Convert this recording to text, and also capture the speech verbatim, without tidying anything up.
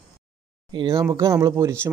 ഇനി നമുക്ക് നമ്മൾ പൊരിച്ച്